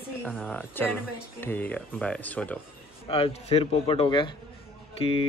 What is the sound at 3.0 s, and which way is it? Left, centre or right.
Speech, centre.